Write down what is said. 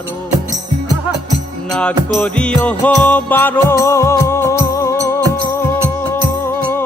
না করিও বারো।